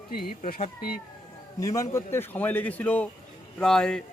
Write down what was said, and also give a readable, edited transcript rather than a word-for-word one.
প্রাসাদটি নির্মাণ করতে সময় লেগেছিল প্রায়